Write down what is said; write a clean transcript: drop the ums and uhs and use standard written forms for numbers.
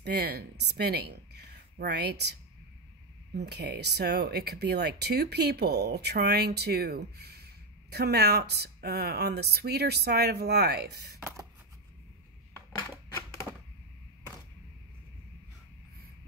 Spinning, right? Okay, so it could be like two people trying to come out on the sweeter side of life.